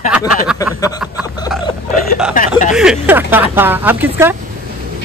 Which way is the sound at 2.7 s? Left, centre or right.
Centre.